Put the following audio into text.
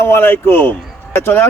আলাইকুম। চলে।